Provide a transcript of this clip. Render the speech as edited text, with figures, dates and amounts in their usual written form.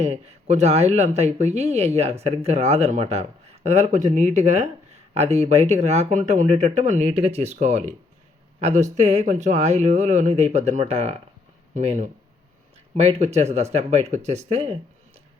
కొంచెం ఆయిల్ అంతా అయిపోయి అవి సరిగ్గా రాదనమాట. అందువల్ల కొంచెం నీట్గా అది బయటికి రాకుండా ఉండేటట్టు మనం నీట్గా చేసుకోవాలి. అది వస్తే కొంచెం ఆయిల్లోను ఇది అయిపోద్ది అనమాట. మెయిన్ బయటకు వచ్చేస్తుంది. ఆ స్టెప్ బయటకు వచ్చేస్తే.